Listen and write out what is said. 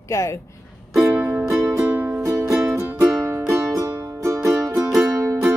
Go.